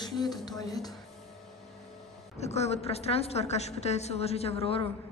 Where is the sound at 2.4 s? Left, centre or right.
Centre.